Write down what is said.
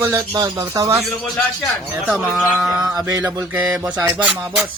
Ba, boss? Available lahat yan. Ito, mga available kay Boss Ivan, mga boss.